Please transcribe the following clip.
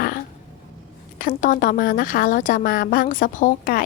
ขั้นตอนต่อมานะคะ เราจะมาบั้งสะโพกไก่